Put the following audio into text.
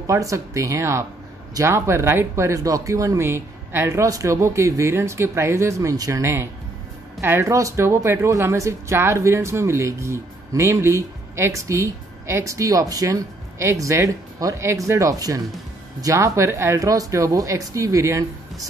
पढ़ सकते हैं आप, जहां पर राइट पर इस डॉक्यूमेंट में अल्ट्रोज़ टर्बो के वेरिएंट्स के प्राइसेस मेंशन हैं। अल्ट्रोज़ टर्बो पेट्रोल हमें सिर्फ 4 वेरिएंट्स में मिलेगी, namely XT, XT option, XZ और XZ option. जहां पर अल्ट्रोज़ turbo XT variant.